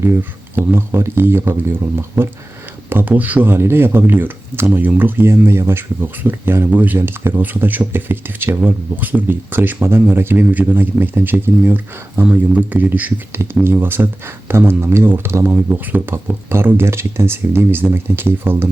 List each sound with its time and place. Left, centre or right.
0.0 s speech: right